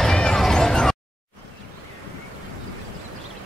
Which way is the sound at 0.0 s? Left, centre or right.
Centre.